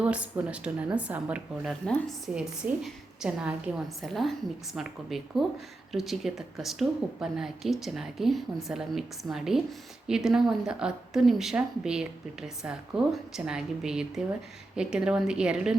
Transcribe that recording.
1.5 ಸ್ಪೂನಷ್ಟು ನಾನು ಸಾಂಬಾರು ಪೌಡರ್ನ ಸೇರಿಸಿ ಚೆನ್ನಾಗಿ ಒಂದು ಸಲ ಮಿಕ್ಸ್ ಮಾಡ್ಕೋಬೇಕು. ರುಚಿಗೆ ತಕ್ಕಷ್ಟು ಉಪ್ಪನ್ನು ಹಾಕಿ ಚೆನ್ನಾಗಿ ಒಂದು ಸಲ ಮಿಕ್ಸ್ ಮಾಡಿ ಇದನ್ನು ಒಂದು 10 ನಿಮಿಷ ಬೇಯಕ್ಕೆ ಬಿಟ್ಟರೆ ಸಾಕು, ಚೆನ್ನಾಗಿ ಬೇಯುತ್ತೆ. ಏಕೆಂದರೆ ಒಂದು 2